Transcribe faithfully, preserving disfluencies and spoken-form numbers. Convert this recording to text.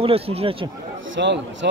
Kabul etsin Cüneyt'ciğim. Sağ ol. Sağ.